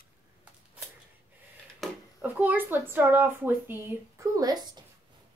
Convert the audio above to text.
Of course, let's start off with the coolest.